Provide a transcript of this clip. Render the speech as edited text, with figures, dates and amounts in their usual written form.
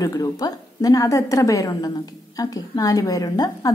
Group. Then അത് എത്ര പേരുണ്ടെന്ന് നോക്കി. ഓക്കെ, 4 പേരുണ്ട്.